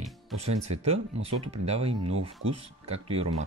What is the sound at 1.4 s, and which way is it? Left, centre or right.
Speech, right.